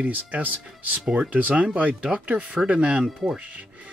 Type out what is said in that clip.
S Sport, designed by Dr. Ferdinand Porsche.